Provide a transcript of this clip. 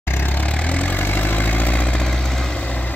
(no speech)